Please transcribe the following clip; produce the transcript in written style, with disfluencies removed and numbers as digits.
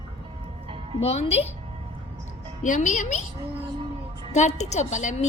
బాగుంది. యమ్మీ యమ్మీ. గట్టి చెప్పాలి. యమ్మీ.